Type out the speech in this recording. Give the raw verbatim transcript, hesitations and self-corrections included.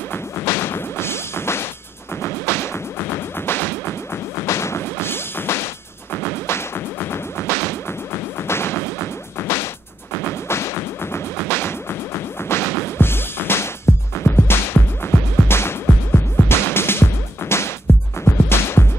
(no speech)